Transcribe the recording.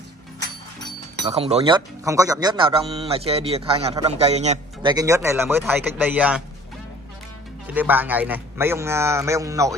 Nó không đổ nhớt, không có giọt nhớt nào trong mà xe đi được 2.600 cây anh em. Đây cái nhớt này là mới thay cách đây 3 ngày này. Mấy ông nội.